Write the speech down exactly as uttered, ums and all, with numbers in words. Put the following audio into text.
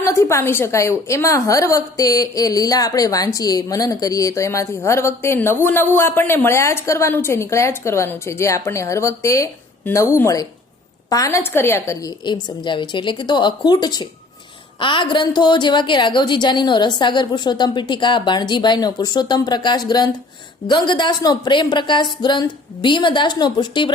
નથી પામી શકાય એવું. એમાં હર વખતે એ લીલા આપણે વાંચીએ, મનન કરીએ તો એમાંથી હર વખતે નવું નવું આપણને મળ્યા જ કરવાનું છે, નીકળ્યા જ કરવાનું છે. જે આપણને હર વખતે નવું મળે, પાન જ કર્યા કરીએ એમ સમજાવે છે. એટલે કે તો અખૂટ છે. આ ગ્રંથો જેવા કે રાઘવજી જાનીનો રસસાગર પુરુષોત્તમ પીઠિકા, ભાણજીભાઈનો પુરુષોત્તમ પ્રકાશ ગ્રંથ, ગંગદાસનો પ્રેમ પ્રકાશ ગ્રંથ, ભીમદાસનો પુષ્ટિ.